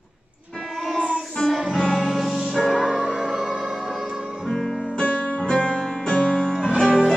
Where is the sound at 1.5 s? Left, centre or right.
Centre.